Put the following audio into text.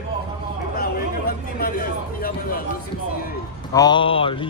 哦。